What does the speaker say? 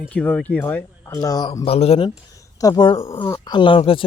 কীভাবে কি হয় আল্লাহ ভালো জানেন। তারপর আল্লাহর কাছে।